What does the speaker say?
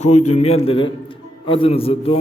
Koyduğum yerlere adınızı, doğum